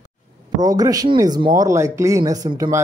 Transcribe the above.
Progression is more likely in a symptomatic